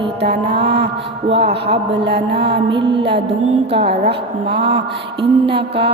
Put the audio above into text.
ওয়া হাব লানা মিন লাদুনকা রাহমা ইন্নাকা।